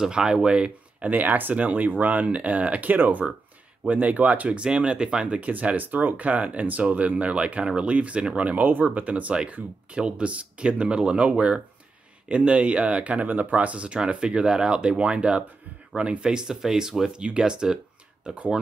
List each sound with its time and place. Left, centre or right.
0.0 s speech: centre
1.1 s speech: right
4.6 s speech: centre
5.4 s speech: right
8.5 s speech: right
8.8 s speech: right